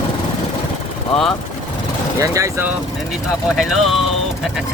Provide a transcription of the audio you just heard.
Oh. Yan guys, oh. Nandito ako. Hello.